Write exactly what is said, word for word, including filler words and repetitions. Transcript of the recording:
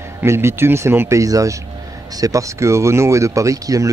Mais le bitume, c'est mon paysage. C'est parce que Renaud est de Paris qu'il aime le.